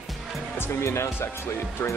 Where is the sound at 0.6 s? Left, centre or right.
Left.